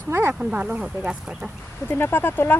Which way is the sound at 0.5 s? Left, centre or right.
Centre.